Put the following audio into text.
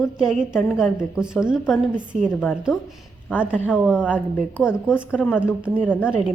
ಪೂರ್ತಿಯಾಗಿ ತಣ್ಣಗಾಗಬೇಕು, ಸ್ವಲ್ಪನೂ ಬಿಸಿ ಇರಬಾರ್ದು, ಆ ತರಹ ಆಗಬೇಕು. ಅದಕ್ಕೋಸ್ಕರ ಮೊದಲು ಉಪ್ಪು ನೀರನ್ನು ರೆಡಿ.